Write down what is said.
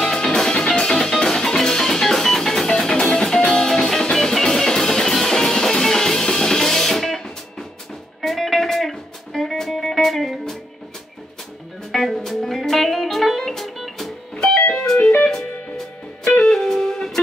(no speech)